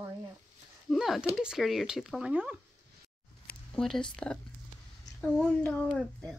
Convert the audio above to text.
No, don't be scared of your tooth falling out. What is that? A $1 bill.